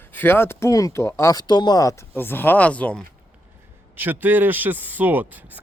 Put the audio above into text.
Fiat Punto, автомат з газом 4600.